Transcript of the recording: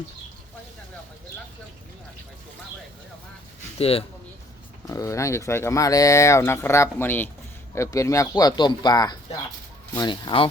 เจ้ เออ นางเอกสวยก็มาแล้วนะครับมื้อนี้ เออ เป็นแม่ครัวต้มปลา จ้ะ มื้อนี้ เอา